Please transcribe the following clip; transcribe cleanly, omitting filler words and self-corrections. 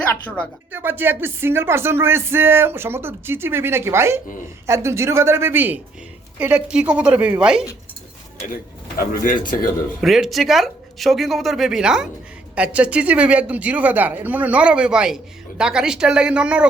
800 টাকা। দেখতে পাচ্ছি এক piece single person রয়েছে, সম্ভবত চিচি বেবি নাকি ভাই? একদম zero feather baby. এটা কি কবুতর বেবি ভাই? এটা আপনার red checker. Red checker শৌখিন কবুতর বেবি না? আচ্ছা, চিচি বেবি একদম জিরো ফেদার, এর মনে নর হবে ভাই। ডাকার স্টাইলটা কিন্তু অন্যরকম।